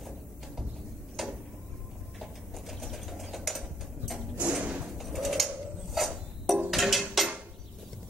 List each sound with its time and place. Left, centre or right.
1.2 s a sound: centre
2.1 s sewing machine: centre
4.4 s drawer open or close: right
4.9 s bird: centre
5.9 s a sound: centre
6.7 s music: centre